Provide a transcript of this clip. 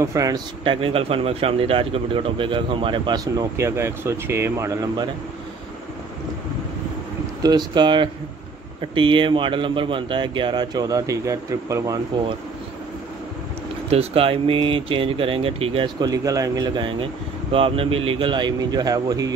Friends, technical fun में शामिल। आज के वीडियो टॉपिक है हमारे पास नोकिया का 106 मॉडल नंबर है। तो इसका TA model number बनता है 1114, ठीक है, 1114। तो इसका IMEI change करेंगे, ठीक है, इसको लीगल IMEI लगाएंगे। तो आपने भी लीगल IMEI जो है वही।